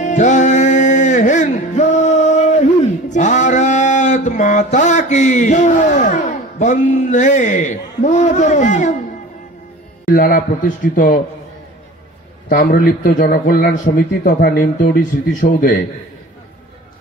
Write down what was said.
জয় হিন্দ, জয় হিন্দ, ভারত মাতা কি বন্দে মাতরম। লালা প্রতিষ্ঠিত তাম্রলিপ্ত জনকল্যাণ সমিতি তথা নিমতৌড়ি স্মৃতিসৌধে।